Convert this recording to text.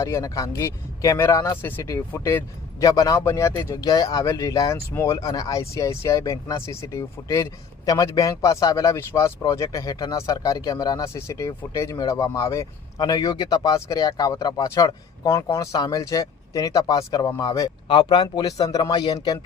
અને ખાનગી કેમેરાના સીસીટીવી ફૂટેજ, જ્યાં બનાવ બન્યા તે જગ્યાએ આવેલ રિલાયન્સ મોલ અને આઈસીઆઈસીઆઈ બેંકના સીસીટીવી ફૂટેજ તેમજ બેંક પાસે આવેલા વિશ્વાસ પ્રોજેક્ટ હેઠળના સરકારી કેમેરાના સીસીટીવી ફૂટેજ મેળવવામાં આવે અને યોગ્ય તપાસ કરી આ કાવતરા પાછળ કોણ કોણ સામેલ છે તેની તપાસ કરવામાં આવે. આ ઉપરાંત પોલીસ તંત્રમાં યેન કેન.